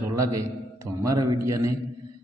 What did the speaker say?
લાગે તો અમારા વિડીયાને.